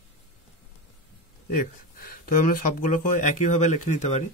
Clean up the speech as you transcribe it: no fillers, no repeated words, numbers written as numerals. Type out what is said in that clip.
X. তো আমরা সবগুলোকে একইভাবে লিখে নিতে পারি।